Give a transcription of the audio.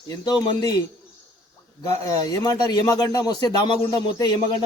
ఎంతోమంది ఏమంటారు, యమగండం వస్తే దామగుండం వస్తే యమగండం.